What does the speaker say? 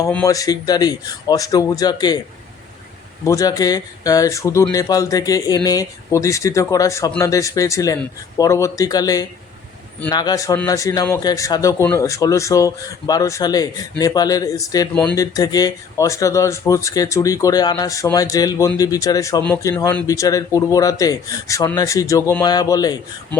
মোহাম্মদ শিকদারি অষ্টভুজাকে সুদূর নেপাল থেকে এনে প্রতিষ্ঠিত করার স্বপ্নাদেশ পেয়েছিলেন। পরবর্তীকালে নাগা সন্ন্যাসী নামক এক সাধক 1612 সালে নেপালের স্টেট মন্দির থেকে অষ্টাদশ ভুজকে চুরি করে আনার সময় জেলবন্দি বিচারের সম্মুখীন হন। বিচারের পূর্বরাতে সন্ন্যাসী যোগমায়া বলে।